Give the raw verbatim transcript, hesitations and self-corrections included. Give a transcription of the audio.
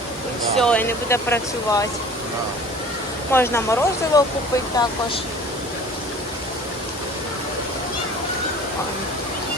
І все, і не буде працювати. Можна морозиво купити також.